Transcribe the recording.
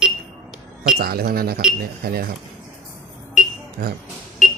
ภาษาอะไรทั้งนั้นนะครับเนี่ยแค่นี้นะครับ นะครับ